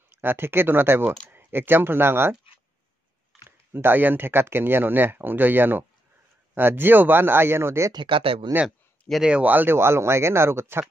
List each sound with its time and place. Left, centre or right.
0.2 s speech: right
3.4 s speech: right
8.6 s a sound: centre
9.4 s a man's voice: right
9.8 s speech: right